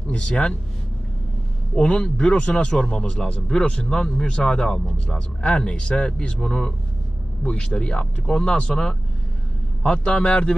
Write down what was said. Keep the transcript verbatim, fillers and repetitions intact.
Teknisyen, onun bürosuna sormamız lazım. Bürosundan müsaade almamız lazım. Her neyse, biz bunu bu işleri yaptık. Ondan sonra hatta merdiven